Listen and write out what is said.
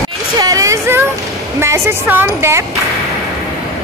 Here is a message from Dept.